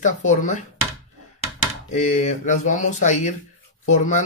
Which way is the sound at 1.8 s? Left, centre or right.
Left.